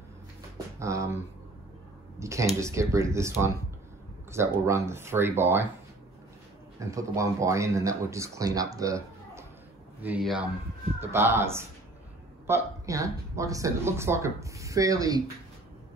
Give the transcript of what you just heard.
You can just get rid of this one because that will run the 3 by and put the 1 by in, and that will just clean up the bars. But you know, like I said, it looks like a fairly